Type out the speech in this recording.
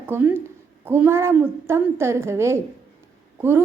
குமரமுத்தம் தருகவே. குரு.